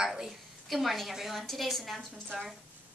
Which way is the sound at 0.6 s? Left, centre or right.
Centre.